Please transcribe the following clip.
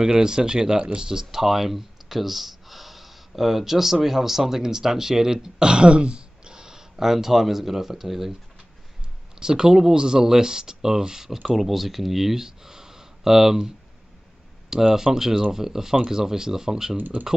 We're going to instantiate that just as time, because just so we have something instantiated, and time isn't going to affect anything. So callables is a list of callables you can use. Function is a func is obviously the function. A